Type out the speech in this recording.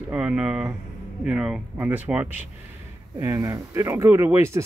On you know, on this watch, and they don't go to waste.